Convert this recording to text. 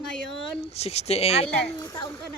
Ngayon? 68. Ilang taon ka na?